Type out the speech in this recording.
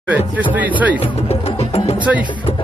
Just do your teeth. Teeth.